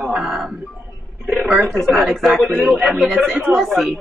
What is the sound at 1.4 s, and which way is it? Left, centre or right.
Speech, right.